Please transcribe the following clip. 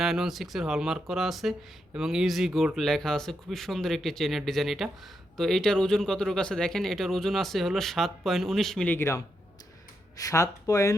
916-এর hallmark করা আছে এবং ইজি গোল্ড লেখা আছে। খুবই সুন্দর একটি চেনের ডিজাইন এটা। তো এইটার ওজন কতটুকু আছে দেখেন, এটার ওজন আছে হলো 7.19 মিলিগ্রাম, 7.